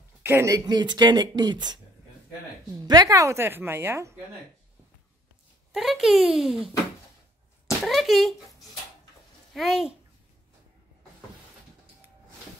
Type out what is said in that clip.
Ken ik niet, ken ik niet. Ken ik. Bek houden tegen mij, ja? Ken ik. Trikkie. Trikkie. Hey.